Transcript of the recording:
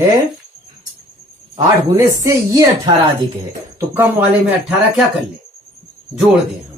है, 8 गुने से ये 18 अधिक है, तो कम वाले में 18 क्या कर ले, जोड़ दें हम।